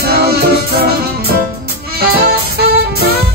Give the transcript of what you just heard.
Sound system.